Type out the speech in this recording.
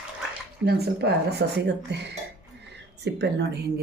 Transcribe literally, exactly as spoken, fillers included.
ಇನ್ನೊಂದು ಸ್ವಲ್ಪ ರಸ ಸಿಗುತ್ತೆ. ಸಿಪ್ಪೆಲ್ಲಿ ನೋಡಿ ಹೆಂಗೆ.